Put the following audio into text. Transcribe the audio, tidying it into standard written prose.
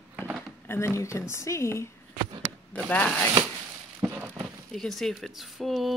And then you can see the bag. You can see if it's full.